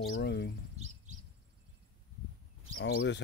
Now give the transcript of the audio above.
More room. All this.